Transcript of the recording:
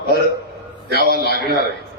भर द्यावा लागणार आहे.